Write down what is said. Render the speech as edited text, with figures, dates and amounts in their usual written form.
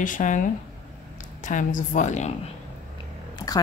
Times volume.